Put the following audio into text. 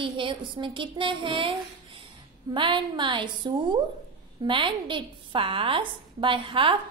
है उसमें कितने हैं? Mend my shoe, mend it fast, by half.